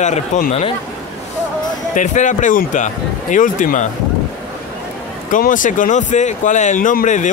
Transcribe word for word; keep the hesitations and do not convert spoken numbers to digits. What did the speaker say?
La respondan, ¿eh? Tercera pregunta y última. ¿Cómo se conoce, cuál es el nombre de